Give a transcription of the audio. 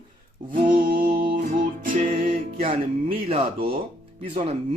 Vur vur çek, yani mi la do. Biz ona.